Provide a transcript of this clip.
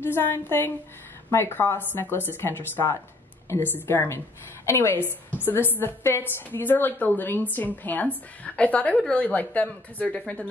Design thing. My cross necklace is Kendra Scott, and this is Garmin. Anyways, so this is the fit. These are like the Livingston pants. I thought I would really like them because they're different than